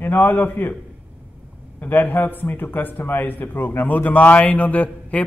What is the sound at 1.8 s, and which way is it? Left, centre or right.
A man's voice, left.